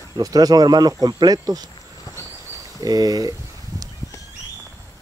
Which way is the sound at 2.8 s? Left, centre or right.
Right.